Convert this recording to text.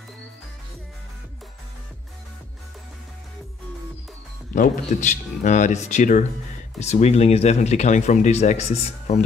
Nope, this jitter, this wiggling is definitely coming from this axis, from